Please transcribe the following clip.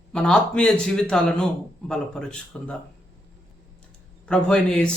మన ఆత్మీయ జీవితాలను బలపరుచుకుందాం. ప్రభు అయిన యేసు.